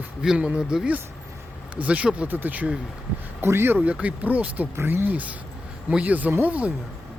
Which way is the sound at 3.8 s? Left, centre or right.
Right.